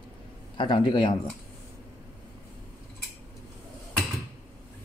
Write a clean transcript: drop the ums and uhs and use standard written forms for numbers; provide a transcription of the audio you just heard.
它长这个样子。